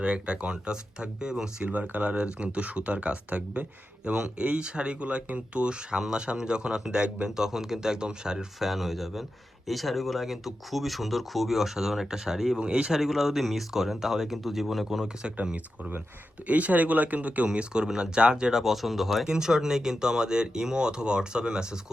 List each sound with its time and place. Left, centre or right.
0.0 s speech: right
1.7 s speech: right; by 8.4 s centre
8.5 s speech: centre
14.8 s speech: centre
16.5 s speech: right
18.6 s speech: centre